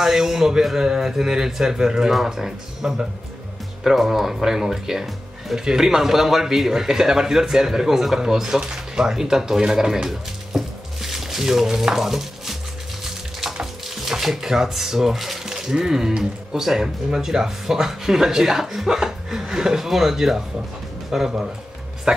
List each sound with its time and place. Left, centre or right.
0.0 s speech: centre
10.0 s music: centre
13.0 s speech: centre